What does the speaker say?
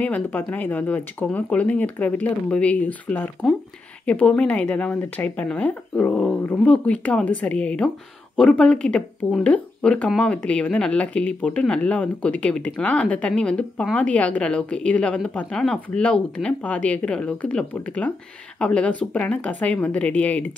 வந்து பார்த்தோன்னா இதை வந்து வச்சுக்கோங்க. குழந்தைங்க இருக்கிற வீட்டில் ரொம்பவே யூஸ்ஃபுல்லாக இருக்கும். எப்போவுமே நான் இதை தான் வந்து ட்ரை பண்ணுவேன். ரொம்ப குயிக்காக வந்து சரியாயிடும். ஒரு பல்கிட்ட பூண்டு, ஒரு கம்மா வெத்திலையை வந்து நல்லா கிள்ளி போட்டு நல்லா வந்து கொதிக்க விட்டுக்கலாம். அந்த தண்ணி வந்து பாதி ஆகுற அளவுக்கு, இதில் வந்து பார்த்தோன்னா நான் ஃபுல்லாக ஊற்றினேன், பாதி ஆகுற அளவுக்கு இதில் போட்டுக்கலாம். அவ்வளோதான், சூப்பரான கஷாயம் வந்து ரெடி ஆகிடுச்சு.